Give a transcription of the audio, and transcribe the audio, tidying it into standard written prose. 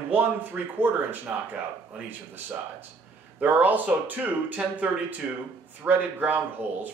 1 3/4 inch knockout on each of the sides. There are also two 1032 threaded ground holes.